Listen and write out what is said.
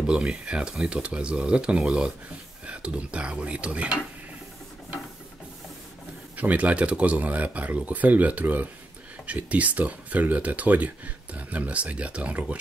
Ami át van itatva ezzel az etanollal, el tudom távolítani. És amit látjátok, azonnal elpárolog a felületről, és egy tiszta felületet hagy, tehát nem lesz egyáltalán ragacs.